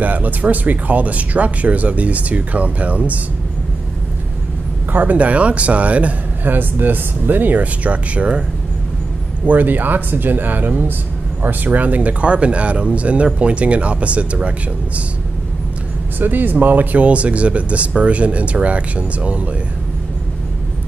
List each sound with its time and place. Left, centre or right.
0.0 s speech: right
4.9 s speech: right
6.5 s speech: right
9.5 s speech: right
16.2 s speech: right